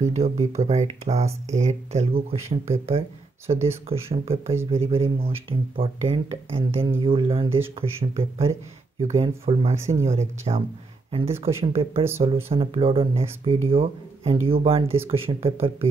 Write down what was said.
Video we provide class 8 Telugu question paper. So this question paper is very very most important, and then you learn this question paper, you gain full marks in your exam. And this question paper solution upload on next video, and you want this question paper.